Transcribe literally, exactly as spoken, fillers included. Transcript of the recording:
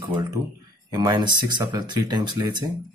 Equal to hey minus six आपल्याला three times लिहायचं आहे.